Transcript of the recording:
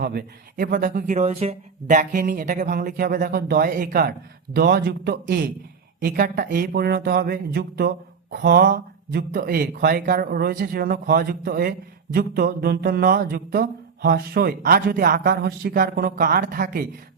হবে। এরপর দেখো কি রয়েছে, দেখেনি, এটাকে ভাঙলে কি হবে দেখো, দয় একার, দ যুক্ত এ, একারটা এ পরিণত হবে, যুক্ত খ যুক্ত এ, খ একার রয়েছে সেজন্য খ যুক্ত এ যুক্ত দন্ত ন যুক্ত হস্যই। আর যদি আকার হস্যিকার কোনো কার থাকে।